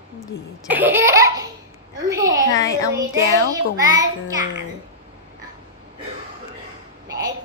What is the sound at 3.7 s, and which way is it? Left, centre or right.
Speech, centre.